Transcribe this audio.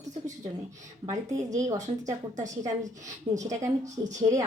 কিসের জন্যে? বাড়িতে যেই অশান্তিটা করতে হয় সেটাকে আমি ছেড়ে।